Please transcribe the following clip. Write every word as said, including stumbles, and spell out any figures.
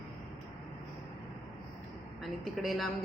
आणि तिकडे लांब.